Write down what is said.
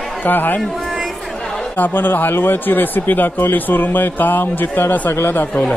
काय आहे? आपण हलव्याची रेसिपी दाखवली, सुरमई, ताम, जिताडा सगळा दाखवलाय.